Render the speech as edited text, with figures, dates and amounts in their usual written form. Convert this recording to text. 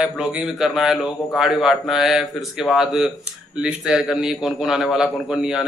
Blogging भी करना है, लोगों को कार्ड भी बांटना है, फिर उसके बाद लिस्ट तैयार करनी है, कौन कौन आने वाला, कौन कौन नहीं आने।